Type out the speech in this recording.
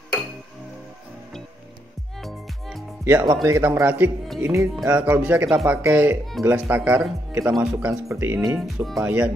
Ya, waktunya kita meracik. Ini kalau bisa kita pakai gelas takar, kita masukkan seperti ini supaya